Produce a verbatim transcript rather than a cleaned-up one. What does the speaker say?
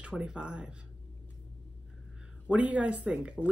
twenty-five. What do you guys think?